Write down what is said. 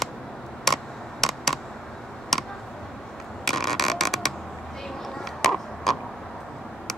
Hey, you want Roblox?